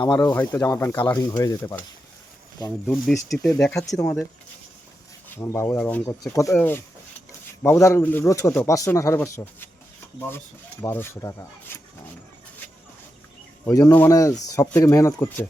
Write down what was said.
আমারও হয়তো জামা প্যান্ট কালারিং হয়ে যেতে পারে। তো আমি দূর দৃষ্টিতে দেখাচ্ছি তোমাদের। এখন বাবুদা রং করছে। কত বাবুদার রোজ কত? 500 না 550? 1200। 1200 টাকা। ওই জন্য মানে সব থেকে মেহনত করছে।